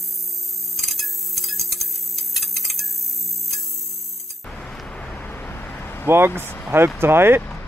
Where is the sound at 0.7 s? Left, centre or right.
Centre.